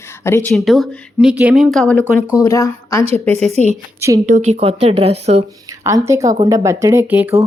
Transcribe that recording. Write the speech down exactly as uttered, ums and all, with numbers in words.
అరే చింటూ, నీకేమేం కావాలో కొనుక్కోరా అని చెప్పేసేసి చింటూకి కొత్త డ్రెస్సు, అంతేకాకుండా బర్త్డే కేకు.